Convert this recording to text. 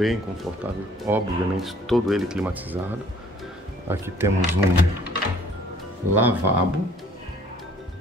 Bem confortável, obviamente todo ele climatizado. Aqui temos um lavabo.